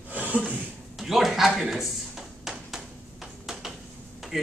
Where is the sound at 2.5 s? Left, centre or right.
Centre.